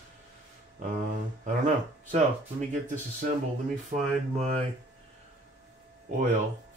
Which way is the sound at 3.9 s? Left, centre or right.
Right.